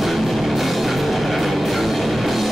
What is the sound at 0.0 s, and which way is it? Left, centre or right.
Music, centre.